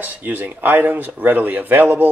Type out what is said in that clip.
Using items readily available.